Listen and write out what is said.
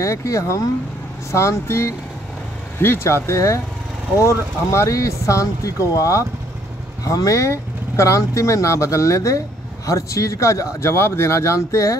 हैं कि हम शांति ही चाहते हैं और हमारी शांति को आप हमें क्रांति में ना बदलने दें। हर चीज़ का जवाब देना जानते हैं।